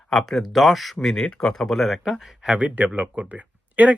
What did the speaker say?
আপনি 10 মিনিট কথা বলার একটা হ্যাবিট ডেভেলপ করবে। এর।